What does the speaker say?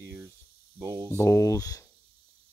Deers, bulls. Bulls.